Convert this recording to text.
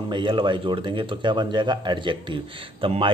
में LY जोड़ देंगे तो क्या बन जाएगा? Adjective. The.